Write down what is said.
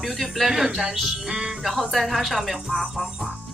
Beauty Blender 沾湿，然后在它上面划划划。